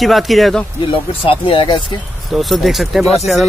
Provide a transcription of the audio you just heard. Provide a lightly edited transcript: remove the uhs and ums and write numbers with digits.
की बात की जाए तो ये लॉकेट साथ में आएगा इसके। दोस्तों देख सकते हैं बहुत प्यारा।